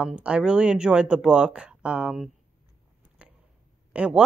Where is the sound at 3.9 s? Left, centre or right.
Right.